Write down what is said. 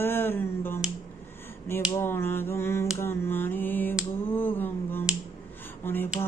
பேரின்பம், நீ போனதும் கண்மணி பூகம்பம். உன்னை.